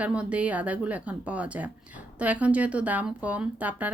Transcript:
মধ্যেই আদাগুলো এখন পাওয়া যায়। তো এখন যেহেতু দাম কম, তা আপনারা